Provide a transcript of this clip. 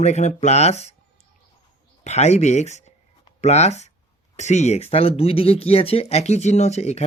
আমরা এখানে plus 5x plus 3x, তাহলে দুই দিকে কি আছে? একই চিহ্ন আছে। এখানে।